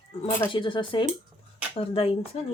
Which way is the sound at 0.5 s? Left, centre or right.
Centre.